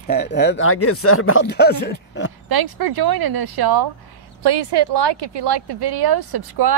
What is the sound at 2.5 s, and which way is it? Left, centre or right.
Speech, right.